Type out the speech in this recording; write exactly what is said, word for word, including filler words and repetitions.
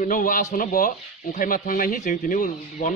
No asono bo ungkhaima thangnai hi chwng tini.